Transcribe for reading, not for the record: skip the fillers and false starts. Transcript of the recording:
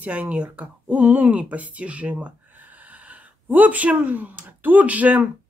Пенсионерка. Уму непостижимо. В общем, тут же.